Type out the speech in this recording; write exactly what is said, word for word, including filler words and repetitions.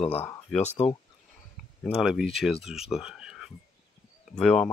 Wiosną. No ale widzicie, jest już dość wyłamana.